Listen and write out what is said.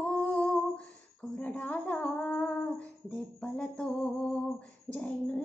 కొరడాల దెబ్బలతో Zainul.